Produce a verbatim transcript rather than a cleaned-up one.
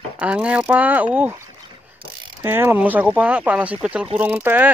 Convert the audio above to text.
Angel, Pak. Uh. Eh, lemes aku, Pak. Pak, nasi pecel kurang entek.